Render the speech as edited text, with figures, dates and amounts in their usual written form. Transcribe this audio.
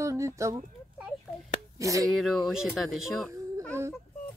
いろいろ教えたでしょ。うん。